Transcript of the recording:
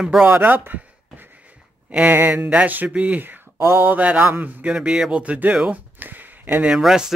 Brought up, and that should be all that I'm going to be able to do. And then rest